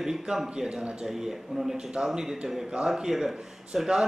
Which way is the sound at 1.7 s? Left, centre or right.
Centre.